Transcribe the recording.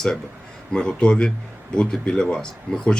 Себе. Ми готові бути біля вас. Ми хочемо.